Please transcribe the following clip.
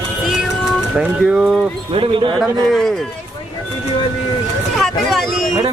See you. Thank you madam ji. Happy Diwali.